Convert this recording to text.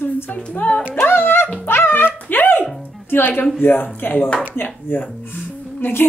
I'm psyched about. Ah! Ah! Yay! Do you like them? Yeah, a lot. Yeah. Yeah. Okay.